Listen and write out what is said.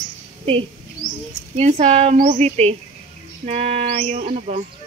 Te. Yung sa movie, te. Na yung ano ba?